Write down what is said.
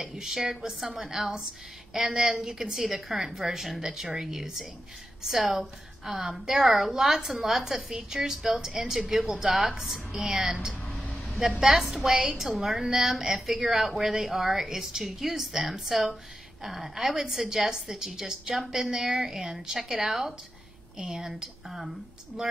You shared with someone else, and then you can see the current version that you're using. So there are lots and lots of features built into Google Docs, and the best way to learn them and figure out where they are is to use them. So I would suggest that you just jump in there and check it out and learn.